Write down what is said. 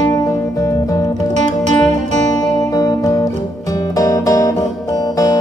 (no speech)